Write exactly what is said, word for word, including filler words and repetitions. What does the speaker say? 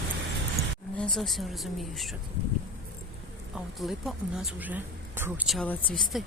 Не зовсім розумію, що це таке. А от липа у нас вже почала цвісти.